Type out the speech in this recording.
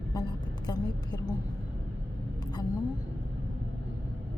Malapit kami pero ano.